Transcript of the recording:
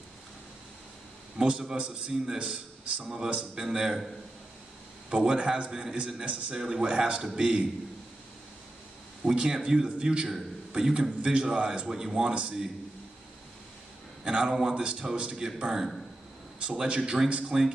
Most of us have seen this, some of us have been there, but what has been isn't necessarily what has to be. We can't view the future, but you can visualize what you want to see. And I don't want this toast to get burnt. So let your drinks clink.